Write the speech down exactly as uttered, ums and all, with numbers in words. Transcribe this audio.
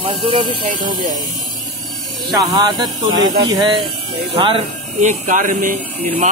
मजदूरों भी शहीद हो गया है। शहादत तो लेती है हर एक कार्य में निर्माण।